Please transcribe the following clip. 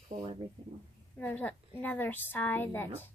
Pull everything away. There's another side that.